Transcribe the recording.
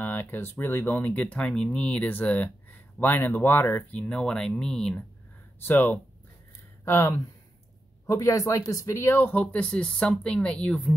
Because really the only good time you need is a line in the water, if you know what I mean. So, hope you guys like this video. Hope this is something that you've